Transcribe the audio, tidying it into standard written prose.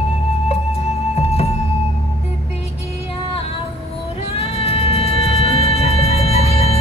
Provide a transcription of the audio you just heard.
Te piʻi aura.